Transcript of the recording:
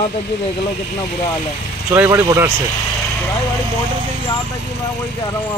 यहाँ तक ही देख लो कितना बुरा हाल है। चुराईबाड़ी बॉर्डर से, चुराईबाड़ी बॉर्डर से यहाँ तक ही मैं वही कह रहा हूँ।